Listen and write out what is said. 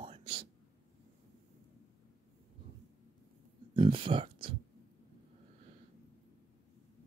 In fact,